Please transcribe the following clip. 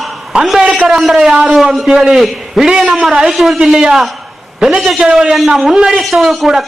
ಅಂಬೇಡ್ಕರ್ ಅಂದ್ರೆ ಯಾರು ಅಂತೇಳಿ ಇಡೀ ನಮ್ಮ ರಾಯಚೂರು ಜಿಲ್ಲೆಯ ದಲಿತ ಚಳವಳಿಯನ್ನ ಮುನ್ನಡೆಸುವುದು ಕೂಡ.